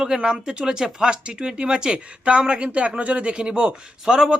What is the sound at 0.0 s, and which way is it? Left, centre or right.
Speech, centre.